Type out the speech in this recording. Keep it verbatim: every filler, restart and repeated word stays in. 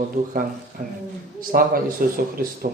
Духа. Амінь. Слава Ісусу Христу!